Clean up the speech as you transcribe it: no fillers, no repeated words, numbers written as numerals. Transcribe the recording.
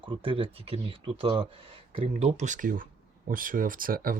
Крутив як тільки міг. Тут, крім допусків, ось FC.